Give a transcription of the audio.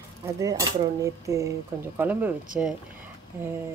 அது அப்புறம் நேற்று கொஞ்சம் குழம்பு வச்சேன்.